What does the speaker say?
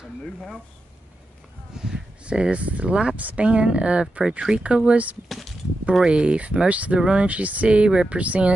A new house? Says the lifespan of Frederica was brief. Most of the ruins you see represent